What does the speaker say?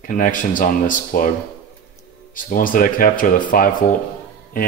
connections on this plug. So the ones that I kept are the 5 volt in.